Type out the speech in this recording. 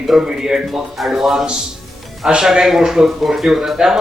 Intermediate, मग advance अशा काही गोष्टी होत्या. त्यामध्ये.